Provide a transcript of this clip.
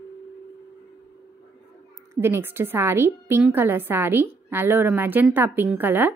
இது next saree pink colour saree, நல்ல ஒரு magenta pink colour.